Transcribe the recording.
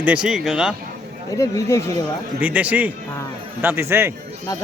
দেশি কাকা? এটা বিদেশি রে বা। বিদেশি? হ্যাঁ। দাঁতিছে? না।